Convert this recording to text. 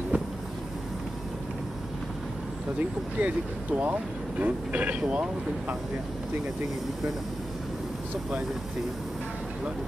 头前国家是大，大变放的，整个整个日本啊，缩来就济。